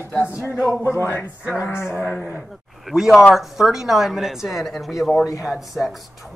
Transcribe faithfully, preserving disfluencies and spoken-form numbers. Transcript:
You know women and sex. We are thirty-nine minutes in, and we have already had sex.